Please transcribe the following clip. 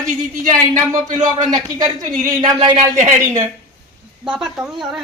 જીતી જાય ઇનામમાં પેલું આપણે નક્કી કર્યું હતું ને, ઈરે ઇનામ લાઈને આલ દે હેડીને. બાપા, તમે અરે.